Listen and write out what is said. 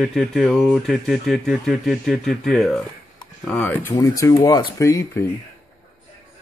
All right, 22 watts PP.